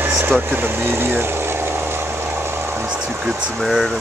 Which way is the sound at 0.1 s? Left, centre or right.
Right.